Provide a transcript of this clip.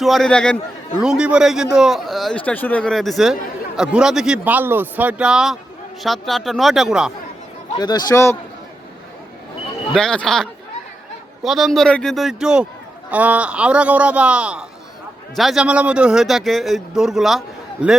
চুয়ারি দেখেন লুঙ্গি পরেই কিন্তু স্টার্ট শুরু করে দিছে। ঘোড়া দেখি বাড়লো, 6টা 7টা 8টা 9টা ঘোড়া। প্রিয় দর্শক দেখা যাক, কদম দৌড়ের কিন্তু একটু আওড়া গাওড়া বা যাই ঝামেলার মধ্যে হয়ে থাকে এই দৌড়গুলা।